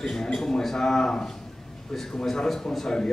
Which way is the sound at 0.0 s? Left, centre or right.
Centre.